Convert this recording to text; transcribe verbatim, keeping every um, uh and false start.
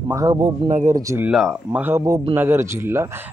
మహబూబ్ నగర్ జిల్లా మహబూబ్ నగర్ జిల్లా.